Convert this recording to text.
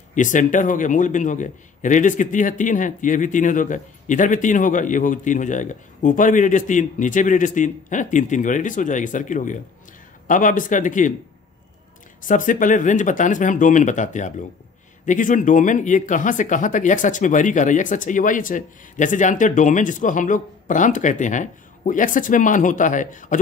ये सेंटर हो गया, मूल बिंदु हो गया। रेडियस कितनी है, 3 है, तो ये भी 3 होगा, इधर भी 3 होगा, ये हो 3 हो जाएगा, ऊपर भी रेडियस 3, नीचे भी रेडियस 3 है, 3 3 की रेडियस हो जाएगी, सर्किल हो गया। अब आप इसका देखिए, सबसे पहले रेंज बताने से हम डोमेन बताते हैं आप लोगों को। देखिए स्टूडेंट, डोमेन ये कहाँ से कहाँ तक एक्स अक्ष में वेरी कर रहा है, एक्स अक्ष है, ये वाई अक्ष है। जैसे जानते हैं डोमेन जिसको हम लोग प्रांत कहते हैं वो एक्स अक्ष में मान होता है और जो